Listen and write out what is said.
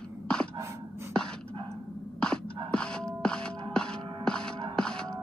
(no speech)